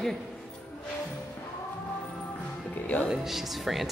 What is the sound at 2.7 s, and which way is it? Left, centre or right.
Music, centre.